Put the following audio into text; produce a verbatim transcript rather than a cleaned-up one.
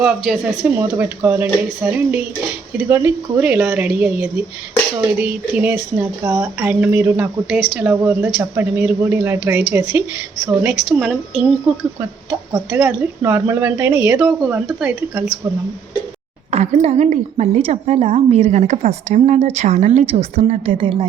Of చేసేసి మూత పెట్టుకోవాలండి. సరే అండి, ఇదిగోండి కూర ఇలా రెడీ అయ్యింది. సో ఇది తినేసినాక అండ్ మీరు నాకు టేస్ట్ ఎలాగో ఉందో చెప్పండి, మీరు కూడా ఇలా ట్రై చేసి. సో నెక్స్ట్ మనం ఇంకొక కొత్త కొత్తగా అది నార్మల్ వంట అయినా ఏదో ఒక వంటతో అయితే కలుసుకుందాం. ఆగండి ఆగండి, మళ్ళీ చెప్పాలా, మీరు కనుక ఫస్ట్ టైం నా ఛానల్ని చూస్తున్నట్టయితే.